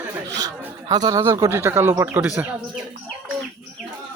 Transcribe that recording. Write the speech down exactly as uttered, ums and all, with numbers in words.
হাজার হাজার কোটি টাকা লোপাট করেছে।